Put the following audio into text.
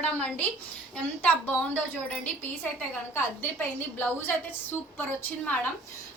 అండి. ఎంత బాగుందో చూడండి. పీస్ అయితే కనుక అద్దరిపోయింది. బ్లౌజ్ అయితే సూపర్ వచ్చింది మేడం.